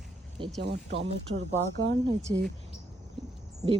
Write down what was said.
এই যে আমার টমেটোর বাগান, এই যে।